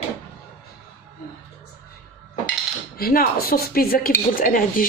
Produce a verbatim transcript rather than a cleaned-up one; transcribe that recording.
هنا صوص بيتزا كيف قلت أنا عندي.